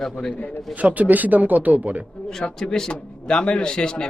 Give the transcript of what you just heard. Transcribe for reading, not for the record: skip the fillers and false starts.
করে। সবচেয়ে বেশি দাম কত পড়ে? সবচেয়ে বেশি দামের শেষ নেই।